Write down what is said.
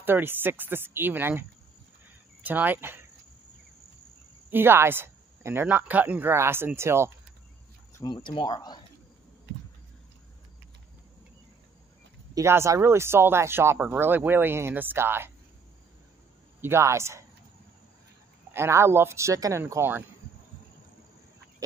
36 this evening. Tonight. You guys, and they're not cutting grass until tomorrow. You guys, I really saw that chopper really wheeling in the sky. You guys. And I love chicken and corn.